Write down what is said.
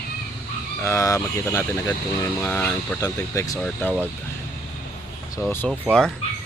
Makita natin agad kung may mga importanteng text or tawag. So, so far,